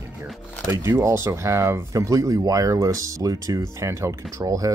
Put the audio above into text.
Here. They do also have completely wireless Bluetooth handheld control head.